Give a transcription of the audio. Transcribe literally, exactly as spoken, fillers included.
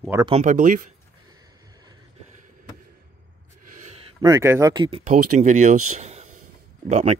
Water pump, I believe. All right, guys, I'll keep posting videos about my